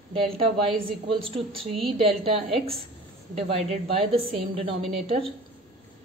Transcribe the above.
Delta y is equals to 3 delta x divided by the same denominator.